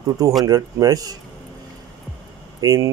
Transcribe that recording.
To 200 mesh in.